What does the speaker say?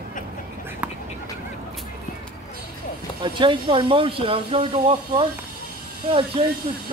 I changed my motion. I was going to go up front. Yeah, I changed it.